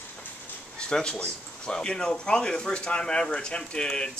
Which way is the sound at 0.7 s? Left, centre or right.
Centre.